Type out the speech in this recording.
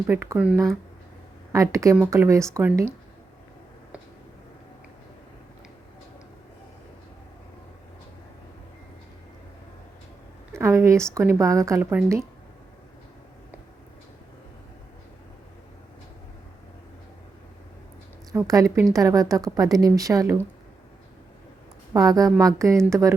పెట్టుకున్న అరటికాయ ముక్కలు వేసుకోండి. అవి వేసుకొని బాగా కలపండి. అవి కలిపిన తర్వాత ఒక 10 నిమిషాలు బాగా మగ్గేంత వరకు.